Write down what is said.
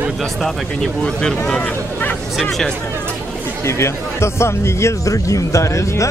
Будет достаток и не будет дыр в доме. Всем счастья. И тебе. То сам не ешь, другим даришь, да?